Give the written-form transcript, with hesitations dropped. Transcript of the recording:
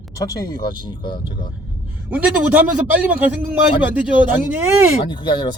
천천히 가시니까 제가. 운전도 못하면서 빨리만 갈 생각만 하시면 안 되죠, 당연히. 아니, 그게 아니라.